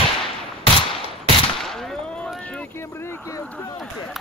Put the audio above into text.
А ну, чики-брики, сдался!